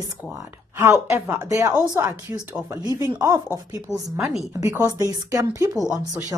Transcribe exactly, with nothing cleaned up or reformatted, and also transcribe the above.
Squad. However, they are also accused of living off of people's money because they scam people on social.